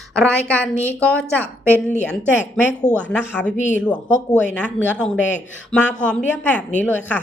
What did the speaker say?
รายการนี้ก็จะเป็นเหรียญแจกแม่ครัวนะคะพี่ๆหลวงพ่อกวยนะ เนื้อทองแดงมาพร้อมเลี่ยมแบบนี้เลยค่ะ